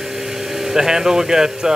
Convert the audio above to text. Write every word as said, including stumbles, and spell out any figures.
The handle will get uh,